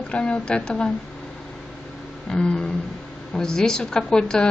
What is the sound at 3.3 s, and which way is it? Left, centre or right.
Speech, centre.